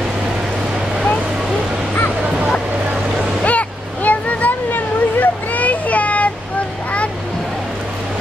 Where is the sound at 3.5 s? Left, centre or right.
Left.